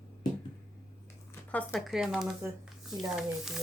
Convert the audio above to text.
Pasta kremamızı ilave ediyoruz.